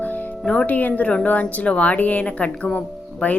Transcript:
నోటి యందు రెండు అంచుల వాడి అయిన ఖడ్గము.